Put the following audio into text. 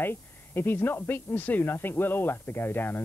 If he's not beaten soon, I think we'll all have to go down and